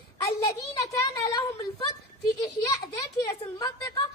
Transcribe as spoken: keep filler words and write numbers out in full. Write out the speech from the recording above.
الذين كان لهم الفضل في إحياء ذاكرة المنطقة.